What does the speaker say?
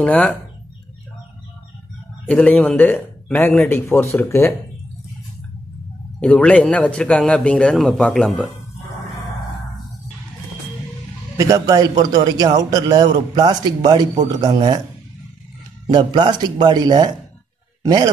இதுலேயும் வந்து magnetic force இருக்குது. இது உள்ளே என்ன வச்சுருக்காங்க அப்படிங்கிறத நம்ம பார்க்கலாம். இப்போ பிக்கப் காயில் பொறுத்த வரைக்கும் அவுட்டரில் ஒரு பிளாஸ்டிக் பாடி போட்டிருக்காங்க. இந்த பிளாஸ்டிக் பாடியில் மேலே